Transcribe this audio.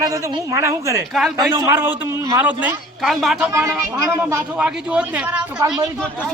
તો હું માણા શું કરે? કાલ તમને મારવા આવું તો મને મારો જ નહીં. કાલ માથો પાણામાં માથો વાગી ગયો હોત ને તો કાલ મરી જોત તો.